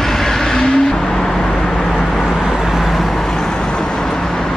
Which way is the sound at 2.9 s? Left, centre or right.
Centre.